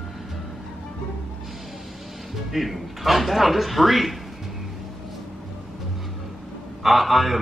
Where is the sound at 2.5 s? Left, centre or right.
Centre.